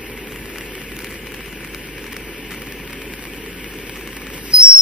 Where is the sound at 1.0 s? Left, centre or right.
Centre.